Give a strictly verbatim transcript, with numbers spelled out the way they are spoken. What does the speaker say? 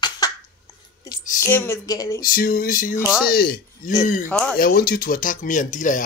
This game is getting See you, see you hot. Say you It's hot. I want you to attack me until I.